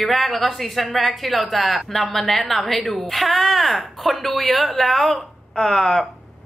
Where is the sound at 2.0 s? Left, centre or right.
Centre.